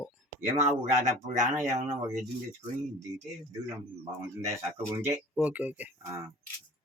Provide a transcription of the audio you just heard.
ఏమో ఉగాది అప్పుడు కానీ ఏమన్నా ఒక ఎద్దుని తెచ్చుకొని దిగితే దిగుదాం, బాగుంటుంది చక్కగా ఉంటే. Okay okay. ఆ.